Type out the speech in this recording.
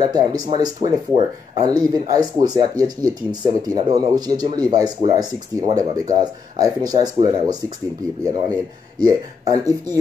Of time. This man is 24 and leaving high school, say at age 18, 17. I don't know which age him leave high school or 16, whatever, because I finished high school when I was 16, people, you know what I mean? Yeah. And if he